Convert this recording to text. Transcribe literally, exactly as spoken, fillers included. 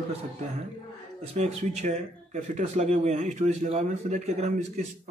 कर सकते हैं। इसमें एक स्विच है, कैपेसिटर्स लगे हुए हैं, स्टोरेज लगा हुआ है, सो that कि अगर हम इसके।